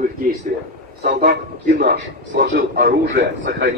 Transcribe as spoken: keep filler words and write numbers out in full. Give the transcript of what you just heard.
Действиях. Солдат Кинаш сложил оружие, сохранив.